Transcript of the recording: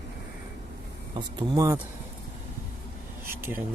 Автомат. Шкіряний.